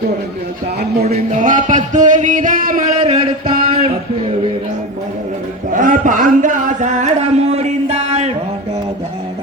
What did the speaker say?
தான் முடிந்தார். 10 வீத மலர் எடுத்தாள். 10 வீர மலர் எடுத்தார். பாங்கா சாட முடிந்தாள்.